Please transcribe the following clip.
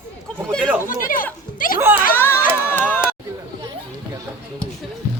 건보 때려. 때려. 때려.